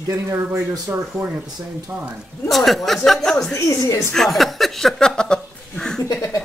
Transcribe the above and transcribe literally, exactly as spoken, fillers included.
Getting everybody to start recording at the same time. No, it wasn't. That was the easiest part. Shut up.